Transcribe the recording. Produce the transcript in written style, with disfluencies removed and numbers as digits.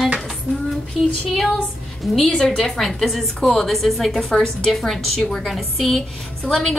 And some peach heels. These are different. This is cool. This is like the first different shoe we're gonna see. So let me go.